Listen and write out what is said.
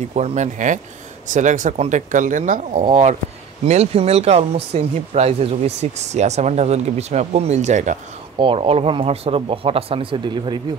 Requirement है seller के साथ कॉन्टैक्ट कर लेना। और मेल फीमेल का ऑलमोस्ट सेम ही प्राइस है, जो कि 6 या 7,000 के बीच में आपको मिल जाएगा। और ऑल ओवर महाराष्ट्र बहुत आसानी से डिलीवरी भी।